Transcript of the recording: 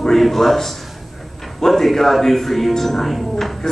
Were you blessed? What did God do for you tonight?